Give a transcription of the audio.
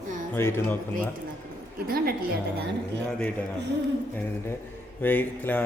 Wait നോക്കുന്ന. Wait നോക്കുന്നത്. ഇത് കണ്ടിട്ടില്ല കേട്ടോ, ഞാൻ. ഞാൻ ആദ്യമായിട്ടാണ് കാണുന്നത്. ഞാനിതിന്റെ വെയിറ്റ്.